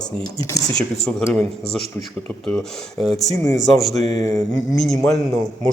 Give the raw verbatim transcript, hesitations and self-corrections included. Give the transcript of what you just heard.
І тисяча п'ятсот гривень за штучку. Тобто е, ціни завжди мінімально.